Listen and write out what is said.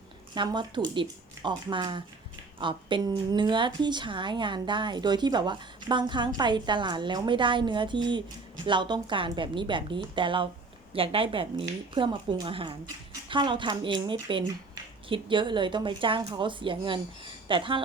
นำวัตถุดิบออกมา เป็นเนื้อที่ใช้งานได้ โดยที่แบบว่าบางครั้งไปตลาดแล้วไม่ได้เนื้อที่เราต้องการแบบนี้แบบนี้ แต่เราอยากได้แบบนี้เพื่อมาปรุงอาหาร ถ้าเราทำเองไม่เป็นคิดเยอะเลยต้องไปจ้างเขาเสียเงิน แต่ถ้า